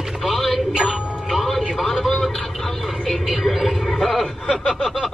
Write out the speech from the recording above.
Vaughn, Vaughn, Vaughn.